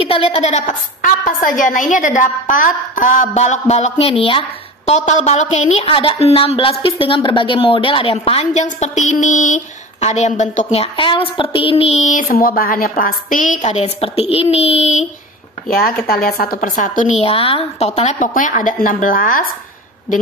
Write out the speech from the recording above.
Kita lihat ada dapat apa saja. Nah, ini ada dapat balok-baloknya nih ya. Total baloknya ini ada 16 piece dengan berbagai model. Ada yang panjang seperti ini, ada yang bentuknya L seperti ini, semua bahannya plastik, ada yang seperti ini. Ya, kita lihat satu persatu nih ya. Totalnya pokoknya ada 16.